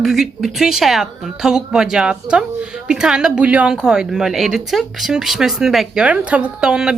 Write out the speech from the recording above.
Bütün şey attım. Tavuk bacağı attım. Bir tane de bulyon koydum böyle eritip. Şimdi pişmesini bekliyorum. Tavuk da onunla.